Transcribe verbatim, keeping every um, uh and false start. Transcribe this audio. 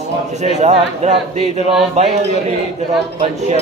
She says up, drop, D, drop, by your drop, and.